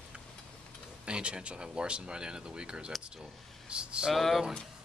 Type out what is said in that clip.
Any chance you'll have Larson by the end of the week, or is that still slow going?